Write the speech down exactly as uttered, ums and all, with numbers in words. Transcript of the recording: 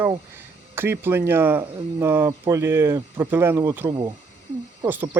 Кріплення на поліпропіленову трубу. Просто.